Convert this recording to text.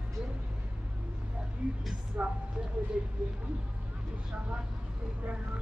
Ya büyük israftı, öyle diyelim. İnşallah tekrar.